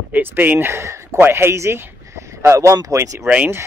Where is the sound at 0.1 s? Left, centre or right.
Right.